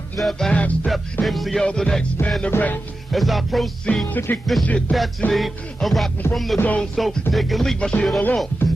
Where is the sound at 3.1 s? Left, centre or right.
Centre.